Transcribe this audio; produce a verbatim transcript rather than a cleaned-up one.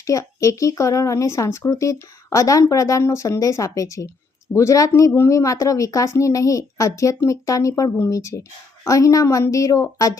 એકીકરણ અને સાંસ્કૃતિક આદાનપ્રદાનનો સંદેશ આપે છે. ગુજરાતની ભૂમિ માત્ર વિકાસની નહીં, આધ્યાત્મિકતાની પણ ભૂમિ છે. અહીંના મંદિરો.